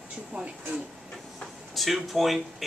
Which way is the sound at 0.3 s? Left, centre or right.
Right.